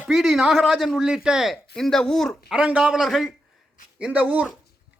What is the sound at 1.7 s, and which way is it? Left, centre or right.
Speech, centre.